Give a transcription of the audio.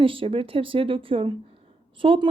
Genişçe bir tepsiye döküyorum. Soğutma.